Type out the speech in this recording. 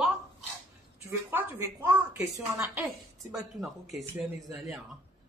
Tu veux quoi? Tu veux quoi? Question wana, ti batunako question wana ezali awa.